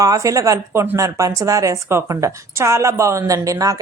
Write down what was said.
కాఫీలో కలుపుకుంటున్నాను పంచదార వేసుకోకుండా. చాలా బాగుందండి. నాకు.